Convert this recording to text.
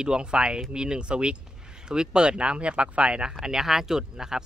ดวงไฟมี1สวิตช์เปิดนะไม่ใช่ปลั๊กไฟนะ อันนี้5จุดนะครับ